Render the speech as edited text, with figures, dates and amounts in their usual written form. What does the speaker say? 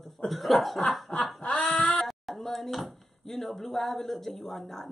Motherfucker. Money, you know, Blue Ivy look, you are not.